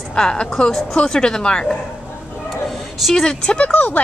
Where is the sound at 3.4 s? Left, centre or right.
Left.